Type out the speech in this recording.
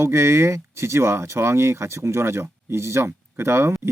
개의 지지와 저항이 같이 공존하죠. 이 지점. 그 다음 이